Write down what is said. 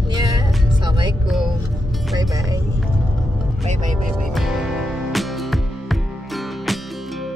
Assalamualaikum. Bye bye. Bye bye bye bye.